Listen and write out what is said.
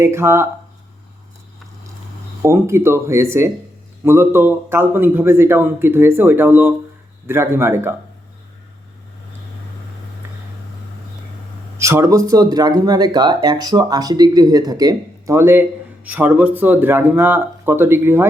রেখা অঙ্কিত হয়েছে, মূলত কাল্পনিকভাবে যেটা অঙ্কিত হয়েছে ওইটা হলো দ্রাঘিমা রেখা। সর্বোচ্চ দ্রাঘিমা রেখা 180 ডিগ্রি হয়ে থাকে। তাহলে সর্বোচ্চ দ্রাঘিমা কত ডিগ্রি হয়?